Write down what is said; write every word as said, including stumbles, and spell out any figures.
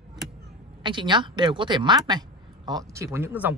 Anh chị nhá, đều có thể mát này. Đó, chỉ có những dòng.